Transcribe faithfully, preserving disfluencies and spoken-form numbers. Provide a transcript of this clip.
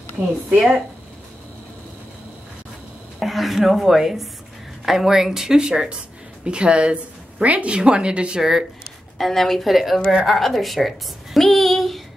Can you see it? I have no voice. I'm wearing two shirts because Brandy wanted a shirt, and then we put it over our other shirts. Me!